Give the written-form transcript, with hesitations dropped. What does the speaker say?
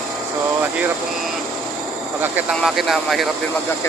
So, hirap pong pag-akyat ng makina, mahirap din mag-akyat.